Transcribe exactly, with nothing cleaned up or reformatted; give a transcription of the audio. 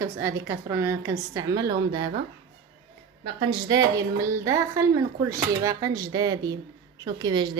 هذه كاسرونه أنا كنستعملهم دابا، باقا جدادين من الداخل من كل شيء، باقا جدادين. شوف كيفاش.